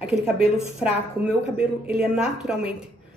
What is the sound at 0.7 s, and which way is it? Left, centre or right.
Speech, centre.